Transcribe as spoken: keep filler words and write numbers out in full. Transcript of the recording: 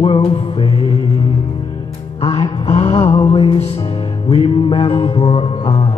Will fade. I always remember.